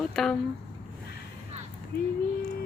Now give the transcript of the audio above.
Там? Привет!